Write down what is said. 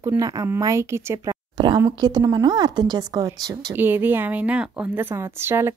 అమ్మాయికి ఇచ్చే ప్రాముఖ్యతను మనం అర్థం చేసుకోవచ్చు. ఏది ఏమైనా 100 సంవత్సరాల.